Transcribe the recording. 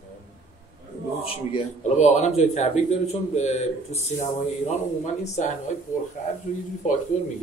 می‌دونی چی می‌گم؟ حالا واقعا هم جای تبریک داره، چون تو سینمای ایران عموما این صحنه‌های پرخرج رو یه جوری فاکتور.